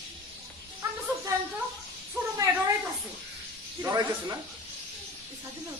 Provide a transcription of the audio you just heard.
আপনি চুপ থাকেন তো, ছোট মেয়ে ডরাইতাছে। ডরাইতেছে না?